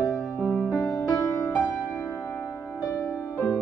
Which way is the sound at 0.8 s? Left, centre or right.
Centre.